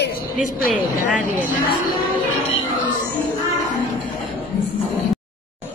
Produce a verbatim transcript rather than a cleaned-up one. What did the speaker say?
Display ka, dia.